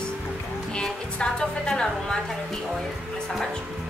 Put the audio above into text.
Okay. And it starts off with an aromatherapy oil massage.